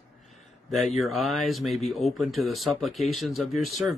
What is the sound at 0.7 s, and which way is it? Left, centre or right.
Speech, centre.